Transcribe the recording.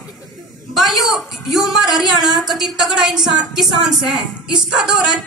भाई, यू म्हारा हरियाणा कति तगड़ा इंसान किसान सै, इसका धोरै।